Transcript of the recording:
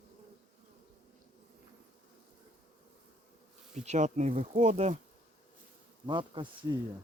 Печатний виходить, матка сіє.